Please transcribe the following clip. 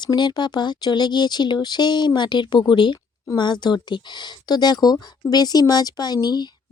ইয়াসমিনের পাপা চলে গিয়েছিল সেই মাঠের পুকুরে মাছ ধরতে। তো দেখো বেশি মাছ পায়নি।